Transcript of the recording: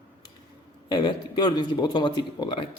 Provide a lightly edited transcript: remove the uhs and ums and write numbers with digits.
Evet, gördüğünüz gibi otomatik olarak.